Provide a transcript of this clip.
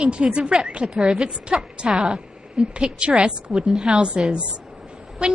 Includes a replica of its clock tower and picturesque wooden houses. When